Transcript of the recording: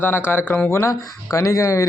కార్యక్రమం కూడా కనీగ.